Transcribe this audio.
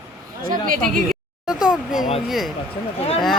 সব মেটে গিয়ে তো ইয়ে। হ্যাঁ।